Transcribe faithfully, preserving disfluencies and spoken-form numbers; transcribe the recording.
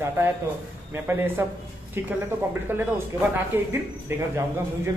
जाता है। तो मैं पहले ये सब ठीक कर लेता हूँ, कंप्लीट कर लेता हूँ, उसके बाद आके एक दिन लेकर जाऊँगा। मुझे।